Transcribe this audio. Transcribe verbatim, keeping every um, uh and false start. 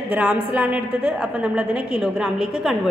ഗ്രാംസിലാണ് എടുത്തത്. അപ്പോൾ നമ്മളതിനെ കിലോഗ്രാമിലേക്ക് കൺവേർട്ട്.